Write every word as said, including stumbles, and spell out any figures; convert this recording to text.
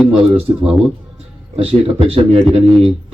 व्यवस्थित व्हावं अशी एक अपेक्षा मी या ठिकाणी.